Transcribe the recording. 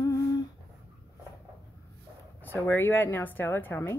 So where are you at now, Stella? Tell me.